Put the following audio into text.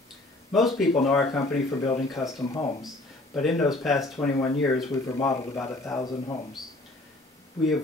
Most people know our company for building custom homes, but in those past 21 years, we've remodeled about 1,000 homes. We have